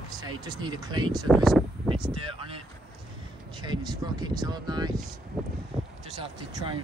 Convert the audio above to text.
Say, just need a clean, so there is bits of dirt on it. Chain and sprockets all nice. Just have to try and